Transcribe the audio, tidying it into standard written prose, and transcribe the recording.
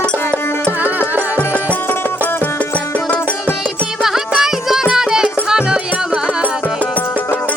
কয়জনারে? এখন তুমি দিবা কয়জনারে, ছাড়ো আমারে।